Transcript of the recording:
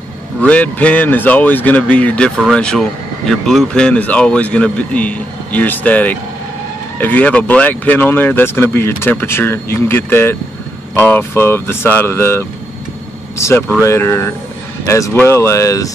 Red pin is always going to be your differential. Your blue pin is always going to be your static. If you have a black pin on there, that's going to be your temperature. You can get that off of the side of the separator as well as